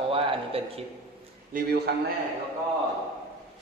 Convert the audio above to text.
ราะว่าอันนี้เป็นคลิป รีวิวครั้งแรกแล้วก็